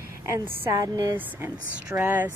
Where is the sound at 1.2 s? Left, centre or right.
Right.